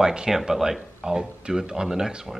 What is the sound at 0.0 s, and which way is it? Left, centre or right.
Speech, centre.